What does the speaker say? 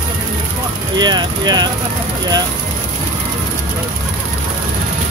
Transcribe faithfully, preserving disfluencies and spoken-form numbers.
Yeah, yeah, yeah.